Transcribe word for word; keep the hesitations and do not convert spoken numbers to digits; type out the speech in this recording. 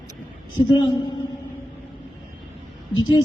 সুতরাং ডিটেলস।